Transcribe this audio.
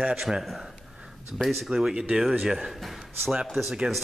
Attachment. So basically what you do is you slap this against